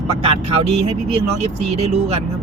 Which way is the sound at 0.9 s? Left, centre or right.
Right.